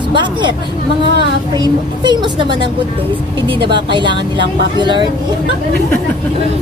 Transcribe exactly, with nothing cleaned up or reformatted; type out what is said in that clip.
Bakit? Mga fam- famous naman ng Good Days, hindi na ba kailangan nilang popularity?